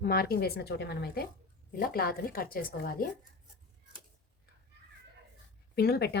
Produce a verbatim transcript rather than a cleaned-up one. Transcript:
Marking వేసిన చోటే మనమైతే ఇలా క్లాత్ని కట్ చేసుకోవాలి. పిన్నులు పెట్టాము.